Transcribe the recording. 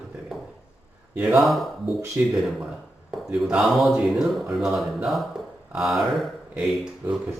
되겠네. 얘가 몫이 되는 거야. 그리고 나머지는 얼마가 된다? RA 이렇게.